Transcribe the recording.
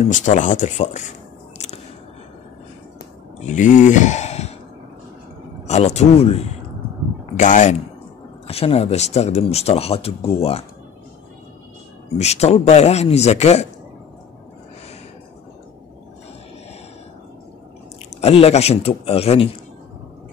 مصطلحات الفقر. ليه على طول جعان؟ عشان أنا بستخدم مصطلحات الجوع، مش طالبة يعني ذكاء. قال لك عشان تبقى غني.